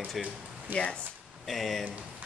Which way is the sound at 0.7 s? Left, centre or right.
Right.